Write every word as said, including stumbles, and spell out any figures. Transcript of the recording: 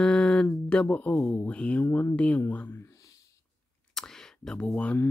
Double O, hand one, down one. Double one.